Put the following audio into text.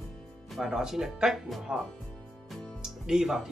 Và đó chính là cách mà họ đi vào thị.